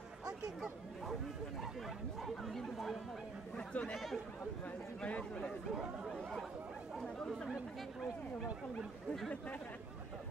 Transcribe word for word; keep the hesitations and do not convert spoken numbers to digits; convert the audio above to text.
あ、結構。そうね。迷いそうだよ。